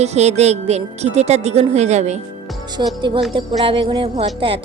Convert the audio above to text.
খেয়ে দেখবেন খিদেটা দ্বিগুণ হয়ে যাবে। সত্যি বলতে পোড়া বেগুনের ভর্তা এত।